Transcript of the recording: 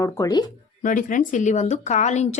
ನೋಡ್ಕೊಳ್ಳಿ. ನೋಡಿ ಫ್ರೆಂಡ್ಸ್, ಇಲ್ಲಿ ಒಂದು 1/4 ಇಂಚ್.